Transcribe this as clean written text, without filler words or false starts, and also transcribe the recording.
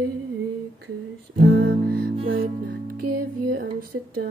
'Cause I might not give you Amsterdam.